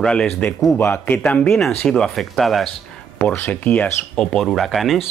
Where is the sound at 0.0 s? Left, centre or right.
Centre.